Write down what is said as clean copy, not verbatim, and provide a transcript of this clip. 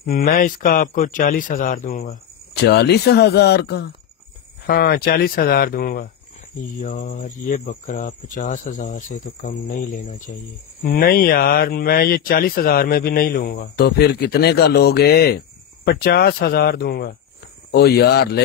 मैं इसका आपको 40,000 दूंगा। 40,000 का? हाँ, 40,000 दूंगा। यार, ये बकरा 50,000 से तो कम नहीं लेना चाहिए। नहीं यार, मैं ये 40,000 में भी नहीं लूंगा। तो फिर कितने का लोगे? 50,000 दूंगा। ओ यार, ले।